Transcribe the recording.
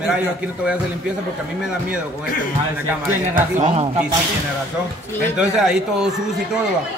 Mira, yo aquí no te voy a hacer limpieza porque a mí me da miedo con este montón de cámara. Tiene razón. Y sí, tiene razón. Entonces ahí todo sucio y todo va.